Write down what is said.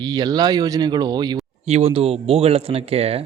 ಈ ಎಲ್ಲ ಯೋಜನೆಗಳು ಈ ಒಂದು ಭೂಗಳ್ಳತನಕ್ಕೆ.